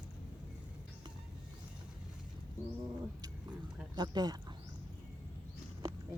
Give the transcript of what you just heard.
โอ้ยงามค่ะ รักแด้